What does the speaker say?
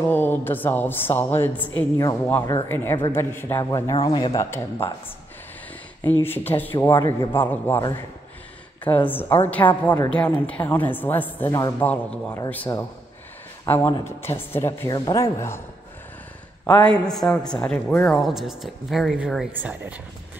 Dissolved solids in your water, and everybody should have one. They're only about 10 bucks. And you should test your water, your bottled water, because our tap water down in town is less than our bottled water. So I wanted to test it up here, but I will. I am so excited. We're all just very, very excited.